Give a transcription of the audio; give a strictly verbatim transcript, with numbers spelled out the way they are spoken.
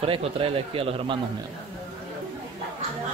Fresco traerle aquí a los hermanos míos.